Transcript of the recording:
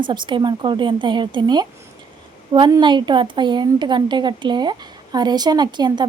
Subscribe ಮಾಡ್ಕೊಳ್ರಿ ಅಂತ ಹೇಳ್ತೀನಿ. ಒನ್ ನೈಟು ಅಥವಾ 8 ಗಂಟೆಗಟ್ಟಲೆ ರೇಷನ್ ಅಕ್ಕಿ ಅಂತ.